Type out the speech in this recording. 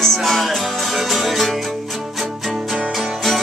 Side.